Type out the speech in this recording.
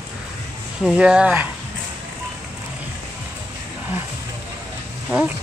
Yeah.